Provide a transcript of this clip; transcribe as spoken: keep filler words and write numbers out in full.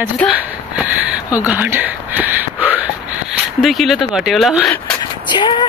आज त। ओ गड, दुई किलो त घट्यो होला। छ्या।